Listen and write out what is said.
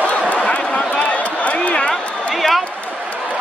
ナイスファント。いいやん、いいよ。